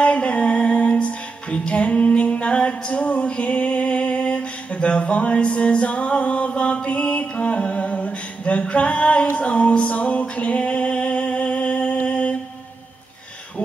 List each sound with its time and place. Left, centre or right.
0.0 s music: left
12.1 s mantra: left